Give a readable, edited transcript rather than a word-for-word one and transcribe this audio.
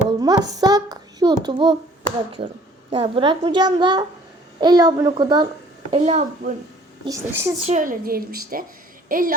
Olmazsak YouTube'u bırakıyorum. Yani bırakmayacağım da 50 abone kadar, 50 abone işte, siz şöyle diyelim işte. 50.